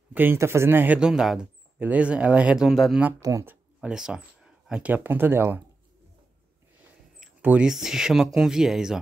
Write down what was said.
O que a gente tá fazendo é arredondado, beleza? Ela é arredondada na ponta, olha só. Aqui é a ponta dela. Por isso se chama com viés, ó.